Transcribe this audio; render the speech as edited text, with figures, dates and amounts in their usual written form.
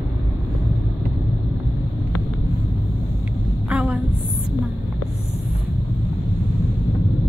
Awas, Mas.